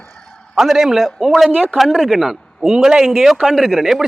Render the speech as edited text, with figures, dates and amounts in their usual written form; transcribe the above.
அந்த டைம்ல உங்களை எங்கேயோ கண்டிருக்கேன், நான் உங்களை எங்கேயோ கண்டிருக்கிறேன். எப்படி?